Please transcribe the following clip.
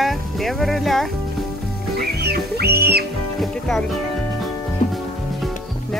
Лево руля. Капитан.